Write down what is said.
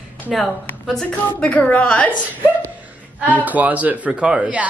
No, what's it called? The garage. Your closet for cars. Yeah.